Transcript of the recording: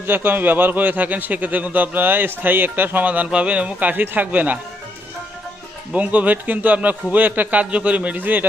পর্যায়ক্রমে ব্যবহার করে থাকেন, সেক্ষেত্রে কিন্তু আপনারা স্থায়ী একটা সমাধান পাবেন এবং কাশি থাকবে না। ব্রঙ্কোভেট কিন্তু আপনার খুবই একটা কার্যকরী মেডিসিন। এটা।